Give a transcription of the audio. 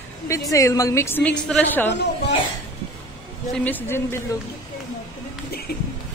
Pitsil, mag-mix-mix ra siya. Si Miss Jean Bilog.